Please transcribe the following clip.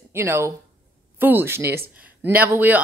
you know, foolishness. Never will.